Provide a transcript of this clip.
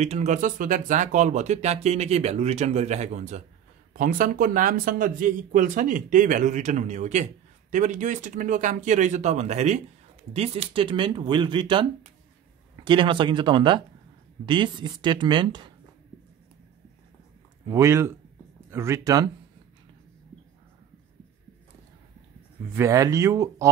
Return गर्छ, सो that जहाँ कल भएको थियो त्यहाँ केही न केही भ्यालु रिटर्न गरिराखेको हुन्छ। फङ्सनको नामसँग जे इक्वल छ नि त्यही भ्यालु रिटर्न हुने हो के। त्यही भएर यो स्टेटमेन्टको काम के रहेछ त भन्दाखेरि this statement will return के लेख्न सकिन्छ त भन्दा this statement will return value।